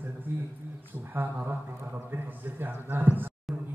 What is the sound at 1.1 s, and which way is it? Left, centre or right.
Speech, right.